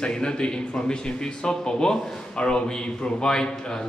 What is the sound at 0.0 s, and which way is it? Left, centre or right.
A man's voice, left.